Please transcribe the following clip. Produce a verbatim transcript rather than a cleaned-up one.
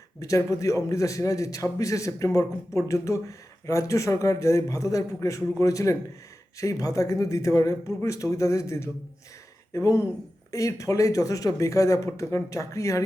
বিচারপতি অমৃতা সিনহা যে ছাব্বিশে সেপ্টেম্বর পর্যন্ত রাজ্য সরকার যাদের ভাতা দেওয়ার প্রক্রিয়া শুরু করেছিলেন সেই ভাতা কিন্তু দিতে পারবে, পুরোপুরি স্থগিতাদেশ দিল। এবং এর ফলে যথেষ্ট বেকায়দা পড়তে, কারণ চাকরি হারিয়ে।